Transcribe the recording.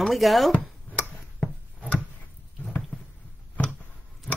We go.